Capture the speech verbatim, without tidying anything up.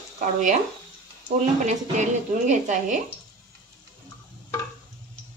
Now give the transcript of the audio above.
काढूया. पूर्णपणे असं तेल निथळून घ्यायचं आहे.